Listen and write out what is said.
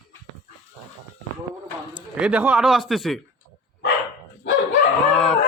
এই দেখো আরো আসতেছে। বাপ।